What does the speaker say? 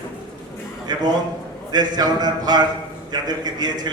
এবং দেশ চালনার ভার যাদেরকে দিয়েছিলেন।